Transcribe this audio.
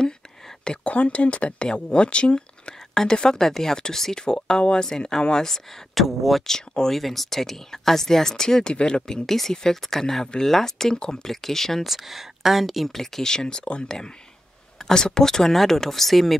The content that they are watching, and the fact that they have to sit for hours and hours to watch or even study. As they are still developing, these effects can have lasting complications and implications on them. As opposed to an adult of, say, maybe